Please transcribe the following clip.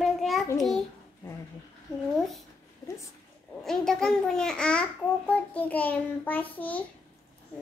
Lagi. Terus itu kan punya aku, kok dilempar sih?